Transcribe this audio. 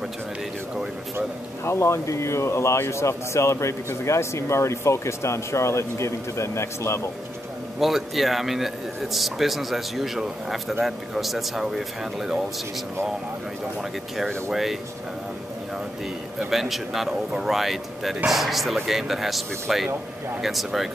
Opportunity to go even further. How long do you allow yourself to celebrate? Because the guys seem already focused on Charlotte and getting to the next level. Well, yeah, I mean, it's business as usual after that, because that's how we have handled it all season long. You don't want to get carried away. The event should not override that it's still a game that has to be played against a very